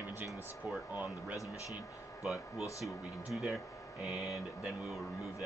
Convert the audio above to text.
Damaging the support on the resin machine, but we'll see what we can do there, and then we will remove that.